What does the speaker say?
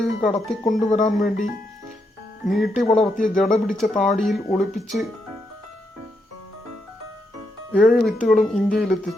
കടത്തിക്കൊണ്ടുവരാൻ വേണ്ടി നീട്ടി വളർത്തിയ ജട പിടിച്ച താടിയിൽ ഒളിപ്പിച്ച് 7 വിത്തുകളും ഇന്ത്യയിലെത്തിച്ചു.